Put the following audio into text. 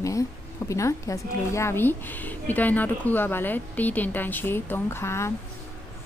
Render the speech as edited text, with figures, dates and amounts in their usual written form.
မယ်။ ဟုတ်ပြီနော်။ ဒီဟာဆိုဒီလိုရပြီ။ ပြီးတော့နောက်တစ်ခုကဗာလဲ တီးတင်တိုင်ချေ3ခါ။